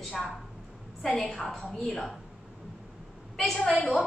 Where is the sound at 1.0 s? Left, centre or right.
Centre.